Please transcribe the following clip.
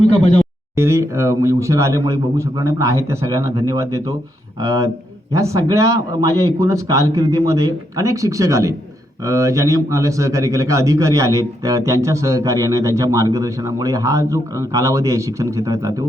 भूमिका बजाव. म्हणजे उशीर आल्यामुळे बघू शकलो नाही, पण आहे त्या सगळ्यांना धन्यवाद देतो. ह्या सगळ्या माझ्या एकूणच कारकिर्दीमध्ये अनेक शिक्षक आले, ज्यांनी मला सहकार्य केलं, का अधिकारी आले, त्यांच्या सहकार्याने, त्यांच्या मार्गदर्शनामुळे हा जो कालावधी आहे शिक्षण क्षेत्रातला तो.